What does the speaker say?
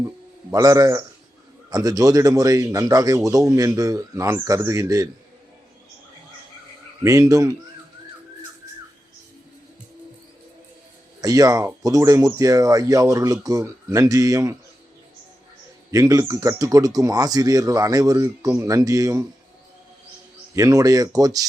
வளர அந்த ஜோதிட முறை நன்றாக உதவும் என்று நான் கருதுகின்றேன். மீண்டும் ஐயா பொதுவுடைமூர்த்தி ஐயா அவர்களுக்கு நன்றியையும், எங்களுக்கு கற்றுக் கொடுக்கும் ஆசிரியர்கள் அனைவருக்கும் நன்றியையும், என்னுடைய கோச்.